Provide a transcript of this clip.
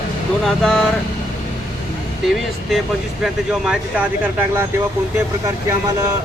2023 ते 25पर्यंत जेव्हा माहितीचा अधिकार टाकला, तेव्हा कोणत्याही प्रकारची आम्हाला.